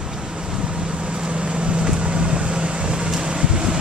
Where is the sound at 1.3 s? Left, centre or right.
Right.